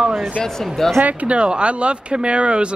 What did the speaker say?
It's got some dust. Heck no. I love Camaros.